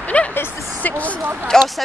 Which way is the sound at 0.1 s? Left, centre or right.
Left.